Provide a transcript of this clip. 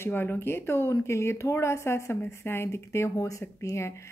वालों की, तो उनके लिए थोड़ा सा समस्याएं दिक्कतें हो सकती हैं।